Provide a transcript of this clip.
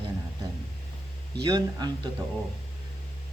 Natin. Yun ang totoo.